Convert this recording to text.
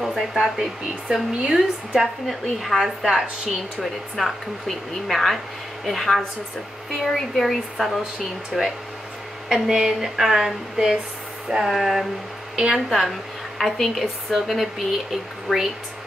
I thought they'd be. So Muse definitely has that sheen to it. It's not completely matte. It has just a very, very subtle sheen to it. And then this Anthem, I think, is still going to be a great